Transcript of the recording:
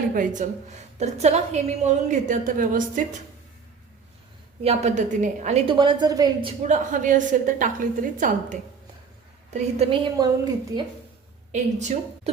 पाहिजे. तर चला, हे मी मळून घेते आता व्यवस्थित या पद्धतीने. आणि तुम्हाला जर वेलची पूड हवी असेल तर टाकली तरी चालते. तर इथं मी हे मळून घेते एकजीव.